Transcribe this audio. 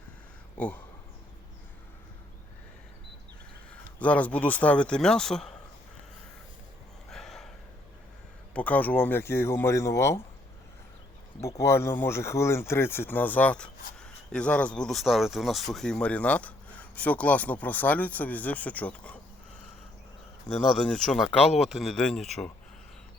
О. Зараз буду ставити м'ясо. Покажу вам, як я його маринував. Буквально, може, хвилин 30 назад. І зараз буду ставити. У нас сухий маринад. Все класно просалюється, везде все чітко. Не треба нічого накалувати, ніде нічого.